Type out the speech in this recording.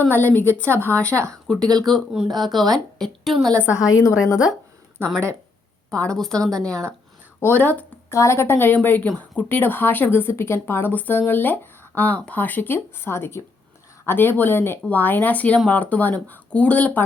നല്ല മികച്ച ഭാഷ കുട്ടികൾക്ക് ഉണ്ടാക്കുവാൻ ഏറ്റവും നല്ല സഹായി എന്ന് പറയുന്നത് നമ്മുടെ പാഠപുസ്തകം തന്നെയാണ്. ഓരോ കാലഘട്ടം കഴിയുമ്പോഴേക്കും കുട്ടിയുടെ ഭാഷ വികസിപ്പിക്കാൻ പാഠപുസ്തകങ്ങളിലെ ആ ഭാഷയ്ക്ക് സാധിക്കും. അതേപോലെ തന്നെ വായനാശീലം വളർത്തുവാനും കൂടുതൽ.